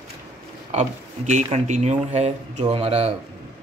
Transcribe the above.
अब यही कंटिन्यू है जो हमारा।